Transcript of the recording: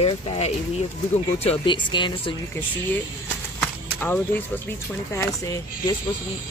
Verified it is. We're gonna go to a big scanner so you can see it. All of these supposed to be 25 cents. This supposed to be